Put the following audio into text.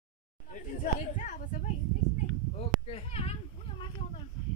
ठिक छ अब सबै। ओके।